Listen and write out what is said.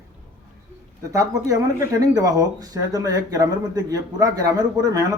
তো তার প্রতি এমন একটা ট্রেনিং দেওয়া হোক, সে যেন এক গ্রামের মধ্যে গিয়ে পুরা গ্রামের উপরে মেহনত।